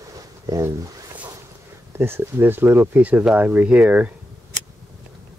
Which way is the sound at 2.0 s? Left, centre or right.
Right.